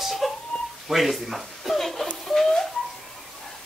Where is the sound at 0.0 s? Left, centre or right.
Centre.